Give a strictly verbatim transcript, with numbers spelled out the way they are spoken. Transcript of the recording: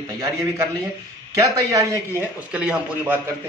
तैयारियां भी कर ली हैं। क्या तैयारियां की हैं उसके लिए हम पूरी बात करते हैं।